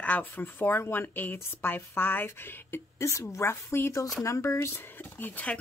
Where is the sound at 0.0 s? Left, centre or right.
Left.